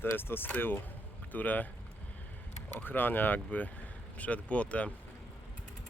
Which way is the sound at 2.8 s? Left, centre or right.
Left.